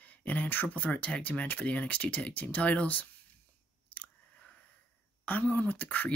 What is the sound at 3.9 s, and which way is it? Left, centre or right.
Chewing, left.